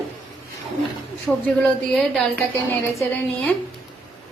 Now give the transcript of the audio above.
সবজিগুলো দিয়ে ডালটাকে নেড়ে চেড়ে নিয়ে।